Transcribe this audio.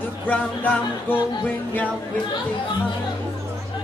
The ground, I'm going out with the tide.